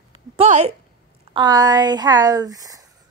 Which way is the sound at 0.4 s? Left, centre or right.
Right.